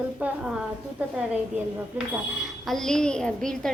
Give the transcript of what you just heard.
ಸ್ವಲ್ಪ ತೂತ ಥರ ಇದೆಯಲ್ವ ಫ್ರೆಂಡ್ಸ್, ಅಲ್ಲಿ ಬೀಳ್ತಾಳೆ.